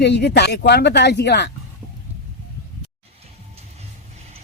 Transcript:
இது குழம்ப தாளிச்சிக்கலாம்.